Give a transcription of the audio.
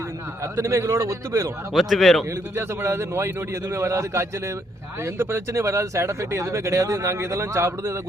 அத்தனையுமே எங்களோட ஒத்து போயிடும். ஒத்து போயிரும். எங்களுக்கு வித்தியாசப்படாது. நோய் நொடி எதுவுமே வராது. காய்ச்சல் எந்த பிரச்சனையும் வராது. சைடு எஃபெக்ட் எதுவுமே கிடையாது. நாங்க இதெல்லாம் சாப்பிடுறது இதை.